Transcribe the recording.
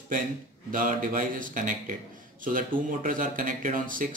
Pin the device is connected. So the two motors are connected on 6.